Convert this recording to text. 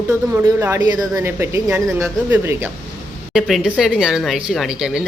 Bluetooth module add ചെയ്തതിനെ പറ്റി ഞാൻ നിങ്ങൾക്ക് വിവരിക്കാം. പ്രിന്റ് സൈഡ് ഞാനൊന്ന് അഴിച്ചു കാണിക്കാം.